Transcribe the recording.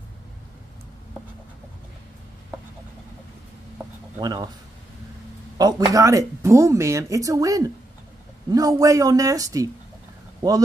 One off. Oh, we got it. Boom, man. It's a win. No way, oh nasty. Well,